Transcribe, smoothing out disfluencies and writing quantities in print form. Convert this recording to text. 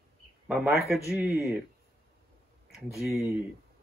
Uma marca de